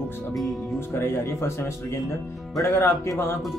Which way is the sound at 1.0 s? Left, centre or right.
Left.